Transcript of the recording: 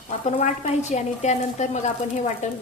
आपण वाट पाहायची आणि त्यानंतर मग आपण हे वाटण.